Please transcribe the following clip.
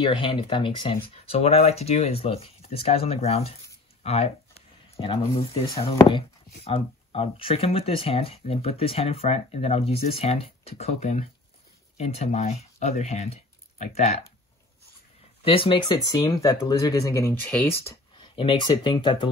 Your hand, if that makes sense. So what I like to do is, look, if this guy's on the ground, and I'm gonna move this out of the way. I'll trick him with this hand, and then put this hand in front, and then I'll use this hand to clip him into my other hand, like that. This makes it seem that the lizard isn't getting chased. It makes it think that the